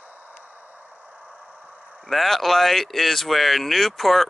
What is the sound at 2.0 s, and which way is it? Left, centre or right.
Speech, centre.